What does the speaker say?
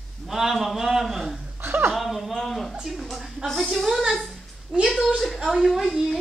Мама, мама, мама, мама. А почему у нас нет ушек, а у него есть?